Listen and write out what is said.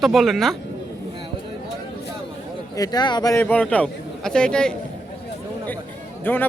তো বললেন না এটা, আবার এই বড়টাও। আচ্ছা, এটা যমুনা।